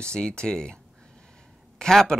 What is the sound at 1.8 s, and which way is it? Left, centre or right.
Speech, centre.